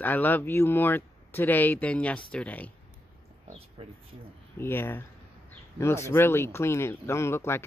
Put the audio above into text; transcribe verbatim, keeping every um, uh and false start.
I love you more today than yesterday. That's pretty cute. Yeah. It looks really clean. It don't look like